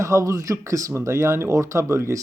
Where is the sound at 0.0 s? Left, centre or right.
Right.